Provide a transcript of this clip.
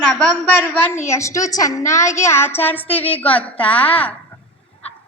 November 1 ಎಷ್ಟು ಚೆನ್ನಾಗಿ ಆಚರಿಸ್ತೀವಿ ಗೊತ್ತಾ?